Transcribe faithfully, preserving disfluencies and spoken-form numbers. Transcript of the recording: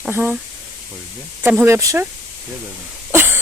Ага. Там глибше? Я.